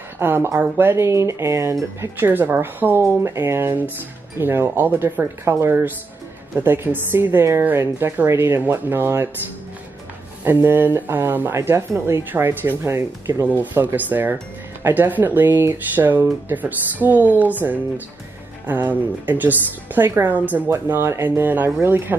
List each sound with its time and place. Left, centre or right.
0.2 s speech: right
2.0 s speech: right
10.4 s speech: right
11.5 s speech: right
13.3 s speech: right